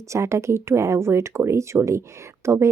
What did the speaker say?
চাটাকে একটু অ্যাভয়েড করেই চলি। তবে।